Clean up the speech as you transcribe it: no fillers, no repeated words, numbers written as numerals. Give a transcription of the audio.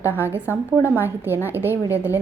ಹಾಗೆ ಸಂಪೂರ್ಣ ಮಾಹಿತಿಯನ್ನು ಇದೇ ವಿಡಿಯೋದಲ್ಲಿ.